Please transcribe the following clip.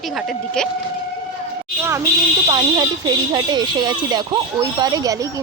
ঘাটের দিকে। তো আমি কিন্তু পানিহাটি ফেরিঘাটে এসে গেছি। দেখো ওই পারে গেলেই।